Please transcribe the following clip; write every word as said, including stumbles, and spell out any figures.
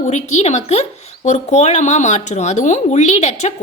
உருக்கி நமக்கு ஒரு கோளமாக மாற்றுறோம். அதுவும் உள்ளீடற்ற.